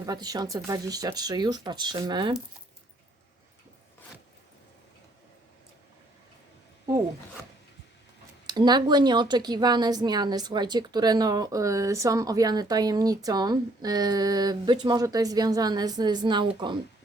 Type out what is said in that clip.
2023. Już patrzymy. Nagłe, nieoczekiwane zmiany, słuchajcie, które no, są owiane tajemnicą. Być może to jest związane z nauką.